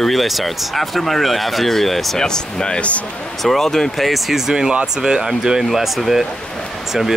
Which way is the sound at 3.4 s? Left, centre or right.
Centre.